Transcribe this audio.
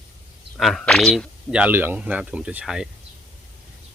อ่ะอันนี้ยาเหลืองนะครับผมจะใช้